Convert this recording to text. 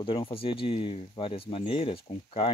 Poderão fazer de várias maneiras, com carne.